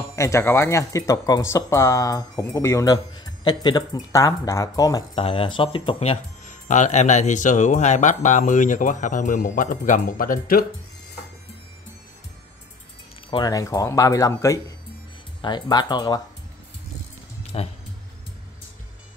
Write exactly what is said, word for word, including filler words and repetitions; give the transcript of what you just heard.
Em chào các bác nha. Tiếp tục con sub uh, khủng của Pioneer ét vê tám đã có mặt tại shop tiếp tục nha. À, em này thì sở hữu hai bát ba mươi nha các bác, hai ba mươi, một bát úp gầm, một bát đánh trước. Con này đang khoảng ba mươi lăm ki lô gam. Đấy, bát nó các bác. Đây.